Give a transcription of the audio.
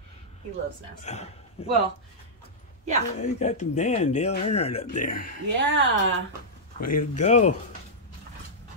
He loves NASCAR. Well, yeah. Yeah, you got the man, Dale Earnhardt, up there. Yeah. Way to go.